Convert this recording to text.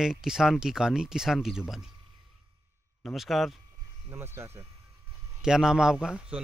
किसान की कहानी, किसान की जुबानी। नमस्कार। नमस्कार सर। क्या नाम है आपका?